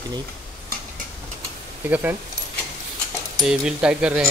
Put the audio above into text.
कि नहीं। ठीक है फ्रेंड, तो ये व्हील टाइट कर रहे हैं।